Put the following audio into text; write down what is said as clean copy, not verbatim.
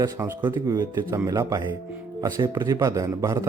सांस्कृतिक विविधतेचा मिलाप आहे, असे प्रतिपादन भारतात.